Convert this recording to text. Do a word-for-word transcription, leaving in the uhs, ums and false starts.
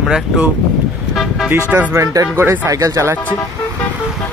আমরা একটু distance maintain করে সাইকেল চালাচ্ছি।